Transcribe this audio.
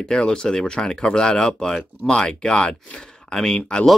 There, looks like they were trying to cover that up, but my God. I mean, I love